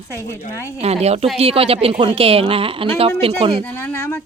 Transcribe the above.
ใส่เห็ดไหมเห็ด เดี๋ยวตุ๊กกี้ก็จะเป็นคนแกงนะฮะอันนี้ก็เป็นคน ไม่ใช่เห็ดอันนั้นนะมา